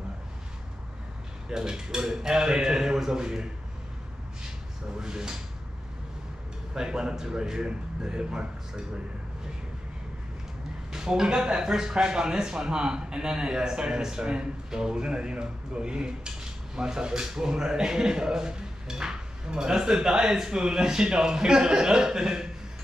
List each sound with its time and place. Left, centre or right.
1.5 s a man's voice: centre
4.9 s a man's voice: centre
6.7 s a man's voice: centre
10.9 s a man's voice: centre